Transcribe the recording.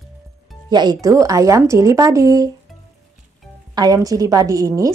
yaitu ayam cili padi. Ayam cili padi ini